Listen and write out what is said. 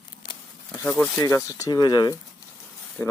আশা করছি এই গাছটা ঠিক হয়ে যাবে।